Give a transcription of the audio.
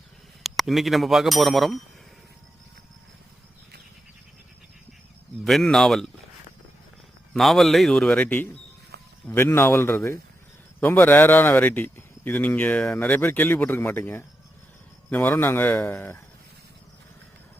இன்றைக்கி நம்ம பார்க்க போகிற மரம் வெண் நாவல். நாவலில் இது ஒரு வெரைட்டி. வெண் நாவல்ன்றது ரொம்ப ரேரான வெரைட்டி. இது நீங்கள் நிறைய பேர் கேள்விப்பட்டிருக்க மாட்டீங்க. இந்த மரம் நாங்கள்